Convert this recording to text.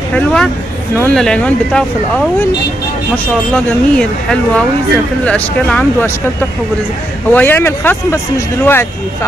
حلوة. إحنا قلنا العنوان بتاعه في الأول، ما شاء الله جميل حلو قوي، كل الاشكال عنده اشكال تحفة. هو يعمل خصم بس مش دلوقتي، في.